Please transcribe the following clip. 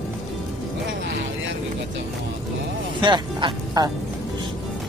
Wah, liar gue kacamata.